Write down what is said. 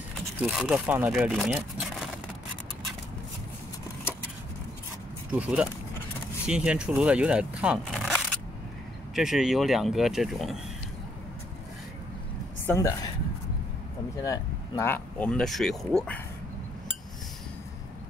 煮熟的放到这里面，煮熟的，新鲜出炉的，有点烫。这是有两个这种生的，我们现在拿我们的水壶。